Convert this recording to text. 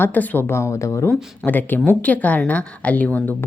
ಸ್ವಭಾವದವರು. ಅದಕ್ಕೆ ಮುಖ್ಯ ಕಾರಣ ಅಲ್ಲಿ ಒಂದು.